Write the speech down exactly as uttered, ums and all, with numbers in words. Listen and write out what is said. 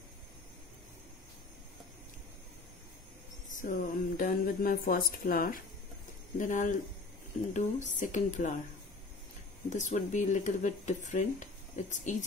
So I'm done with my first flower. Then I'll do second flower. This would be a little bit different. It's easy.